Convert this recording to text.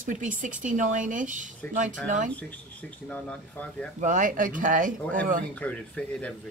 Would be 69-ish, 99? 69.95, yeah. Right, okay. Oh, everything included, fitted, everything.